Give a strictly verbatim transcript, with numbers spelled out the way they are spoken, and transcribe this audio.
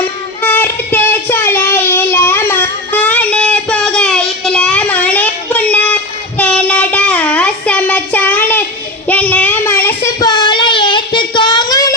மரத்து சொலையில மானு புகையில மானே உன்ன நடா சமச்சானே என்ன மனசு போல ஏத்துக்கோங்க.